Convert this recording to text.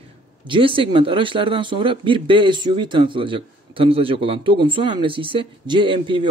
C segment araçlardan sonra bir B SUV tanıtılacak olan TOGG'un son hamlesi ise C MPV.